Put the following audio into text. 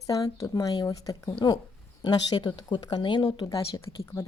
Тут має ось таку, ну, нашиту таку тканину, тут далі такий квадрат.